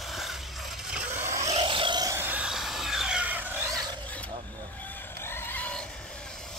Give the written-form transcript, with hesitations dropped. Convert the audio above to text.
Ah, merde.